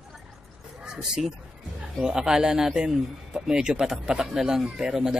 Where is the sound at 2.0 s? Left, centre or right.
Centre.